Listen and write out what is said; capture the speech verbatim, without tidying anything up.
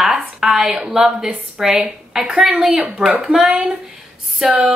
I love this spray. I currently broke mine, so